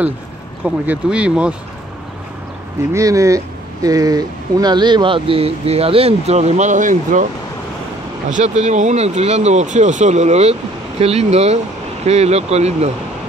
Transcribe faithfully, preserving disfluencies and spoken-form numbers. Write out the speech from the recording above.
Como el que tuvimos, y viene eh, una leva de, de adentro, de mar adentro. Allá tenemos uno entrenando boxeo solo, ¿lo ven? Qué lindo, ¿eh? Qué loco lindo.